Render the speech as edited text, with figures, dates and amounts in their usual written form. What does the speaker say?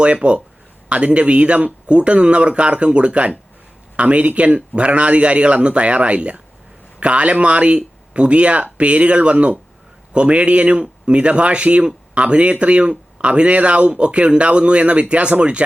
പോയപ്പോൾ അതിന്റെ വീതം കൂട്ടുനിന്നവർക്കാർക്കും കൊടുക്കാൻ അമേരിക്കൻ ഭരണാധികാരികൾ അന്ന് തയ്യാറായില്ല. കാലം മാറി, പുതിയ പേരുകൾ വന്നു. കൊമേഡിയനും മിതഭാഷിയും അഭിനേത്രിയും അഭിനേതാവും ഒക്കെ ഉണ്ടാവുന്നു എന്ന വ്യത്യാസമൊഴിച്ചാൽ.